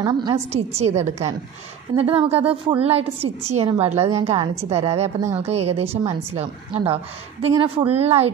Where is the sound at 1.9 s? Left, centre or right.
Right.